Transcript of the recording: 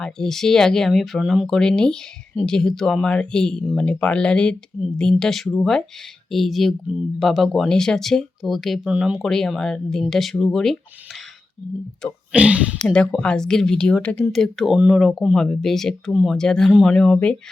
আর এসেই আগে আমি প্রণাম করে নিই, যেহেতু আমার এই মানে পার্লারের দিনটা শুরু হয়, এই যে বাবা গণেশ আছে, তো ওকে প্রণাম করেই আমার দিনটা শুরু করি। তো দেখো আজকের ভিডিওটা কিন্তু একটু অন্যরকম হবে, বেশ একটু মজাদার মনে হবে।